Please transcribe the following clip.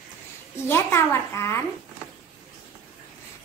Ia tawarkan.